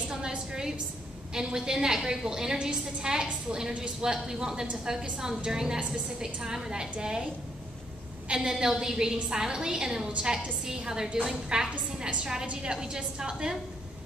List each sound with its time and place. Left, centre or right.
0.1 s a sound: centre
1.3 s a woman's voice: centre
8.3 s a woman's voice: centre